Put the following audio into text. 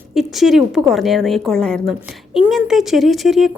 ഇച്ചിരി ഉപ്പ് കുറഞ്ഞായിരുന്നെങ്കിൽ കൊള്ളായിരുന്നു. ഇങ്ങനത്തെ ചെറിയ ചെറിയ.